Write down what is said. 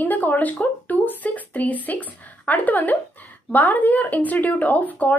இந்த college code 2636. அடுத்து வந்து பாரதியார் இன்ஸ்டிடியூட் ஆஃப்